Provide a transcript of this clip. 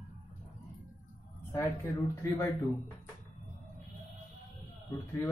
Side khe root 3 by 2, root 3.